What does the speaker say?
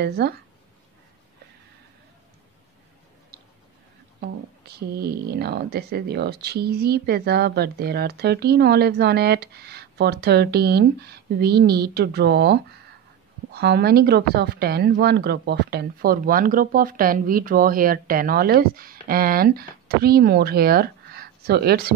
Pizza. Okay, now this is your cheesy pizza, but there are 13 olives on it. For 13, we need to draw how many groups of 10? One group of 10. For one group of 10, we draw here 10 olives and 3 more here. So it's